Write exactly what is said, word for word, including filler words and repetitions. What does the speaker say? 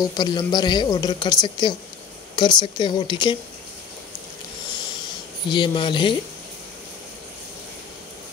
ऊपर नंबर है, ऑर्डर कर सकते हो कर सकते हो ठीक है। ये माल है।